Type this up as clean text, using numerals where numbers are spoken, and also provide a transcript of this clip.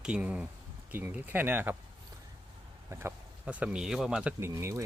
กิ่งแค่นี้ครับ นะครับรัศมีก็ประมาณสัก1 นิ้วเอง